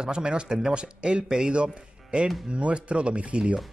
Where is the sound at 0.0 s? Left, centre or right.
Right.